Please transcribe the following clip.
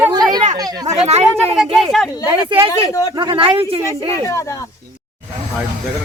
ఎవరైనా మాకు న్యాయం చేయండి, దయచేసి మాకు న్యాయం చేయండి. జగన్.